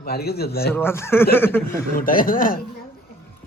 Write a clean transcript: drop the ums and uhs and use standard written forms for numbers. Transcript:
बारीकच घेतलाय. सुरुवात. मोठा आहे ना.